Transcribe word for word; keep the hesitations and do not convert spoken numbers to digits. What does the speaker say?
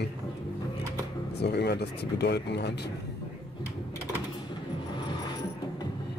Was auch immer das zu bedeuten hat.